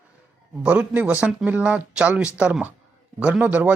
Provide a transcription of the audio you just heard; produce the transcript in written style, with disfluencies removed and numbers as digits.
ભરૂચની વસંત મિલના ચાલ વિસ્તારમાં ઘરનો દરવાજો.